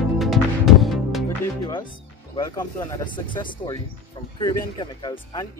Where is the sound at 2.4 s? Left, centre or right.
Centre.